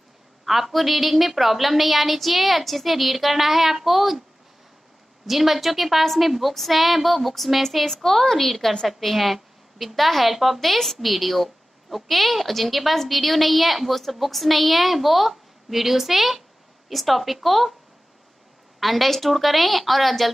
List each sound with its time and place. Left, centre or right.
0.5 s a woman's voice: centre
5.2 s a woman's voice: centre
18.8 s a woman's voice: centre